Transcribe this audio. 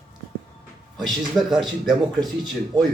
Faşizme karşı demokrasi için oy.